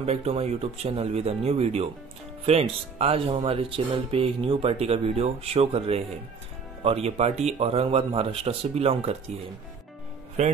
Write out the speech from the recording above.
Back to my YouTube channel with a new video. Friends, आज हम हमारे channel पे एक न्यू पार्टी का वीडियो शो कर रहे हैं और ये पार्टी औरंगाबाद महाराष्ट्र से बिलोंग करती है। फ्रेंड्स,